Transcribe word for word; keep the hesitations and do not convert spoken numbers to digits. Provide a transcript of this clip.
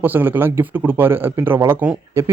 பசங்களுக்கெல்லாம் கிஃப்ட் கொடுப்பாரு அப்படின்ற வழக்கம். எப்பயும்.